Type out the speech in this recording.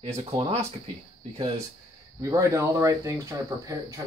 is a colonoscopy, because we've already done all the right things trying to prepare,